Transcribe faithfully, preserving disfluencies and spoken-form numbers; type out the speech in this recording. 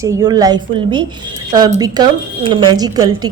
Your life will be become magical. ঠিক।